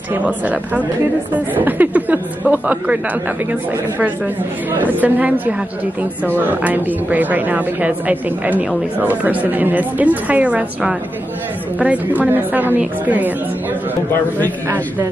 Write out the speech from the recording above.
Table set up. How cute is this? I feel so awkward not having a second person. But sometimes you have to do things solo. I'm being brave right now because I think I'm the only solo person in this entire restaurant. But I didn't want to miss out on the experience. Look at this.